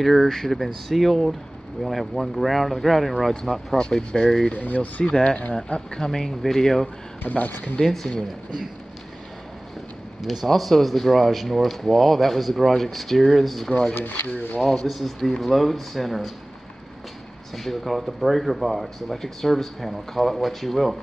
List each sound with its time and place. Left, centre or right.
0.0 s speech: centre
3.8 s speech: centre
4.6 s speech: left
5.0 s speech: left
7.2 s speech: left
7.8 s speech: centre
10.2 s speech: centre
13.7 s speech: centre
14.7 s speech: centre
17.6 s speech: centre